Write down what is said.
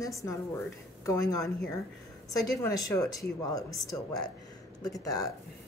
That's not a word going on here. So I did want to show it to you while it was still wet. Look at that.